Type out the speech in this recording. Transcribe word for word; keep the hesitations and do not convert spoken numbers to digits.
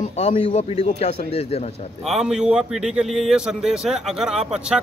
आम युवा पीढ़ी को क्या संदेश देना चाहते हैं? आम युवा पीढ़ी के लिए ये संदेश है, अगर आप अच्छा।